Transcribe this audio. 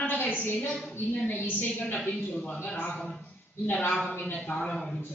கர்நாடக இசையில இன்னென்ன இசைகள் அப்படின்னு சொல்லுவாங்க. ராகம், இன்ன ராகம், இன்ன தாளம் அப்படின்னு.